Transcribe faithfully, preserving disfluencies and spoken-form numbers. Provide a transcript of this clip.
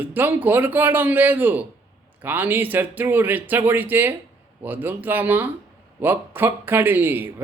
యుద్ధం కోరుకోవడం లేదు, కానీ శత్రువు రెచ్చగొడితే వదులుతామా? ఒక్కొక్కడిని.